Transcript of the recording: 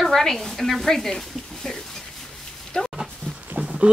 They're running and they're pregnant. Don't.